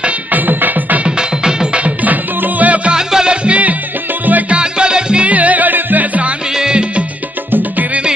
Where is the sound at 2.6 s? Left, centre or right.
Right.